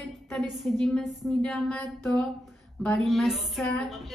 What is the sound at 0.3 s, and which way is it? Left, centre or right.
A woman's voice, centre.